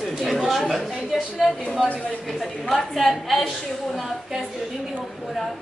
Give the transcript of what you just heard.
Egyesület, én Barbi vagyok, ő pedig Marcel. Első hónap kezdő Lindy Hop óra.